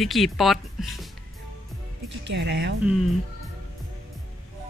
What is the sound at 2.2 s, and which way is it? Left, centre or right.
Speech, right.